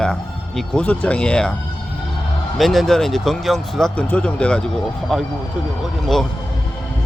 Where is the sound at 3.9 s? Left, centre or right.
Centre.